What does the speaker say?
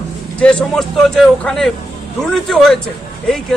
যে সমস্ত যে ওখানে দুর্নীতি হয়েছে এই।